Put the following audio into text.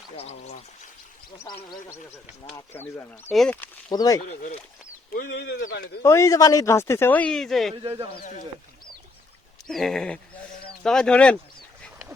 এই যে, মধু ভাই, ওই যে পানি ভাসতেছে, ওই যে। সবাই ধরেন।